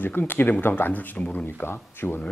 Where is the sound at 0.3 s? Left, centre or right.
Left.